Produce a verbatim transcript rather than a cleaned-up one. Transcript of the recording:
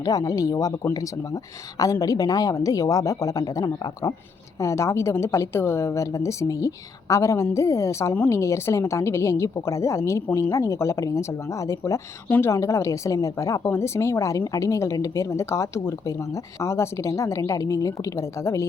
அதனால நீ யோவாபை கொன்றுன்னு சொல்லுவாங்க. அதன்படி பெனாயா வந்து யோவாபை கொலை பண்ணுறதை நம்ம பார்க்குறோம். தாவீதை வந்து பழித்தவர் வந்து சிமெயி. அவரை வந்து சாலமோன் நீங்கள் எருசலேமை தாண்டி வெளியே எங்கேயும் போகக்கூடாது, அதை மீறி போனீங்கன்னா நீங்கள் கொல்லப்படுவீங்கன்னு சொல்லுவாங்க. அதே போல் மூன்று ஆண்டுகள் அவர் எருசலேமில் இருப்பார். அப்போ வந்து சிமெயோட அடிமை அடிமைகள் ரெண்டு பேர் வந்து காத்து ஊருக்கு போயிடுவாங்க. ஆகாசு கிட்ட இருந்து அந்த ரெண்டு அடிமைகளையும் கூட்டிகிட்டு வரதுக்காக வெளியே.